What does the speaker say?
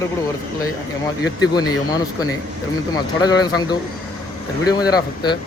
कुठं वर चाललंय आणि व्यक्ती कोण आहे, ह्यो माणूस कोण आहे, तर मी तुम्हाला थोड्याच वेळाने सांगतो. तर व्हिडिओमध्ये राहा फक्त.